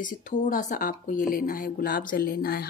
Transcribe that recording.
जैसे थोड़ा सा आपको ये लेना है, गुलाब जल लेना है।